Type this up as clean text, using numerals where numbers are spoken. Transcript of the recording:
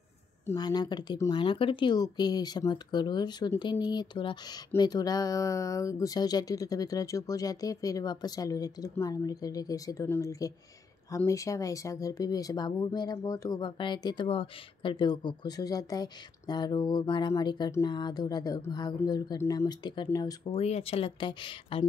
मना करती हूँ कि ऐसा मत करो, सुनते नहीं है। थोड़ा मैं थोड़ा गुस्सा हो जाती हूँ तो तभी थोड़ा चुप हो जाते हैं, फिर वापस चालू हो जाते हैं। तो मारा मारी कर रहे कैसे दोनों मिलके, हमेशा वैसा घर पे भी ऐसा। बाबू मेरा बहुत, वो पापा रहते तो वो घर पे वो खुश हो जाता है और वो मारा मारी करना, दौड़ा भाग दौड़ करना, मस्ती करना, उसको वही अच्छा लगता है। और।